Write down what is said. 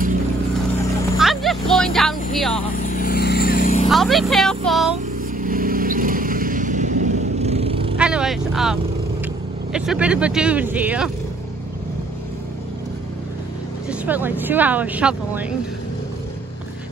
I'm just going down here. I'll be careful. Anyways, it's a bit of a doozy. Just spent like 2 hours shoveling.